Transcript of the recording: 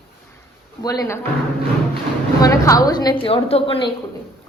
બોલી ના, મને ખાવું જ નથી, અડધો પણ નહીં ખુલી.